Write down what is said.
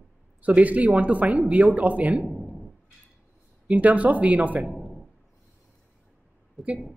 So basically you want to find V out of n in terms of V in of n. Okay.